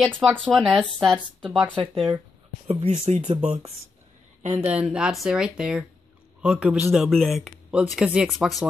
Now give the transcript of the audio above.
Xbox One S, that's the box right there. Obviously it's a box. And then that's it right there. How come it's not black? Well, it's because the Xbox One.